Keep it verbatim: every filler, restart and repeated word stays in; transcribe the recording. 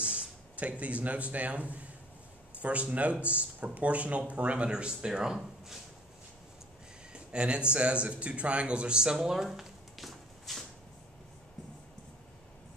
Take these notes down. First notes, proportional perimeters theorem. And it says if two triangles are similar,